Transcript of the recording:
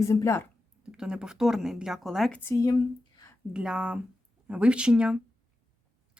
Екземпляр, тобто неповторний для колекції, для вивчення.